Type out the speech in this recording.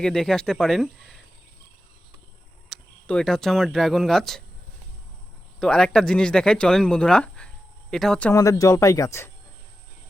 দেখে আসতে পারেন। তো এটা হচ্ছে আমার ড্রাগন গাছ। তো আর একটা জিনিস দেখাই চলেন বন্ধুরা, এটা হচ্ছে আমাদের জলপাই গাছ।